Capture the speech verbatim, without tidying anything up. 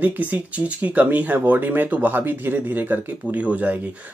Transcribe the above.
यदि किसी चीज की कमी है बॉडी में तो वह भी धीरे धीरे करके पूरी हो जाएगी।